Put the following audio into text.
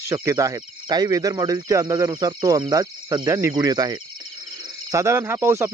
शक्यता आहे. काही वेदर मॉडेलच्या अंदाजानुसार तो अंदाज सध्या निघून येत आहे. साधारण हा पाऊस.